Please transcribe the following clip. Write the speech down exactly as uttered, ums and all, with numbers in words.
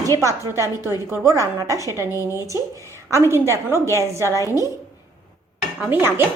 যে পাত্রতে আমি তৈরি করব রান্নাটা সেটা নিয়ে নিয়েছি। আমি কিন্তু এখনও গ্যাস জ্বালাইনি, আমি আগে।